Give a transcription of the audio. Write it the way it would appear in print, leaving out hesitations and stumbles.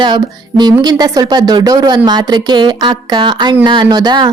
ನಿಮ್ಗಿಂತ ಸ್ವಲ್ಪ ದೊಡ್ಡವರು ಅಂದ್ ಮಾತ್ರಕ್ಕೆ ಅಕ್ಕ ಅಣ್ಣ ಅನ್ನೋದಾ?